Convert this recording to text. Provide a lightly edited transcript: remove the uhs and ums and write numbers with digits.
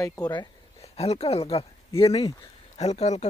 हो रहा है, हल्का हल्का, ये नहीं हल्का हल्का।